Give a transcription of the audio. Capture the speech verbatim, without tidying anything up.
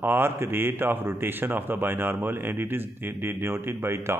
Arc rate of rotation of the binormal, and it is denoted by tau.